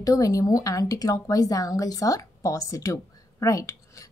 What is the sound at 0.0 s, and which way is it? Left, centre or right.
A woman's voice, left.